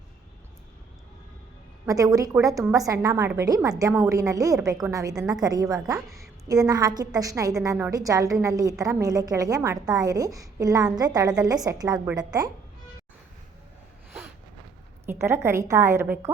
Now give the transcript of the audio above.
ಮತ್ತು ಉರಿ ಕೂಡ ತುಂಬ ಸಣ್ಣ ಮಾಡಬೇಡಿ, ಮಧ್ಯಮ ಉರಿನಲ್ಲಿ ಇರಬೇಕು ನಾವು ಇದನ್ನು ಕರಿಯುವಾಗ. ಇದನ್ನು ಹಾಕಿದ ತಕ್ಷಣ ಇದನ್ನು ನೋಡಿ ಜಾಲರಿನಲ್ಲಿ ಈ ಥರ ಮೇಲೆ ಕೆಳಗೆ ಮಾಡ್ತಾಯಿರಿ, ಇಲ್ಲ ಅಂದರೆ ತಳದಲ್ಲೇ ಸೆಟ್ಲಾಗಿಬಿಡುತ್ತೆ. ಈ ಥರ ಕರಿತಾ ಇರಬೇಕು.